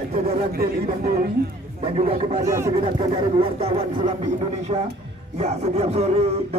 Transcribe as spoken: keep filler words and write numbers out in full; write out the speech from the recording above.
Jajaran T N I dan Polri, dan juga kepada segenap jajaran wartawan Serambi Indonesia. Ya, setiap sore.